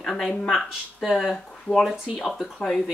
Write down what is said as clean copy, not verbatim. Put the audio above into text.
And they match the quality of the clothing.